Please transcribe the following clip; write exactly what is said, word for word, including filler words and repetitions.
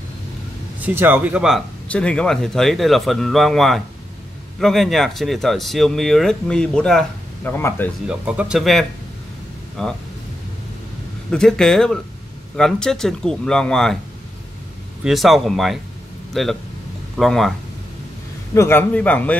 Xin chào quý vị các bạn. Trên hình các bạn thể thấy đây là phần loa ngoài, loa nghe nhạc trên điện thoại Xiaomi Redmi bốn A đang có mặt tại di động cao cấp chấm vn. Đó. Được thiết kế gắn chết trên cụm loa ngoài phía sau của máy. Đây là loa ngoài được gắn với bảng mê.